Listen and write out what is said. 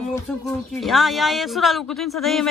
Eu sunt cu tine. Ia, ia, e sora lui Cutuință de ei.